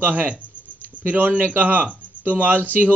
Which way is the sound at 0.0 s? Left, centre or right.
Right.